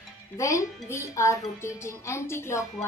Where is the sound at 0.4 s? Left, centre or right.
Centre.